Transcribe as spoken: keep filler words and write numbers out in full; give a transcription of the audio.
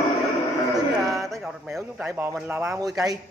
Tới, tới cầu Rạch Miễu xuống trại bò mình là ba mươi cây.